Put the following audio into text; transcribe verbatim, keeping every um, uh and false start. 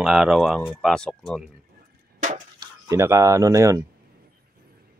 Araw ang pasok nun. Pinaka ano na yon.